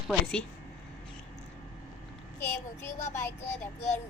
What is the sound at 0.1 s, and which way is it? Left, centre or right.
Speech, centre.